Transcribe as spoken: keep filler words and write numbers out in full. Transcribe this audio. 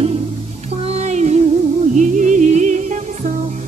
快活與享受。